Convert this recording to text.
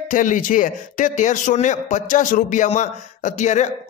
થેલી છે તે 1350 રૂપિયામાં અત્યારે.